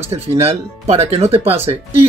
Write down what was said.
Hasta el final para que no te pase. Y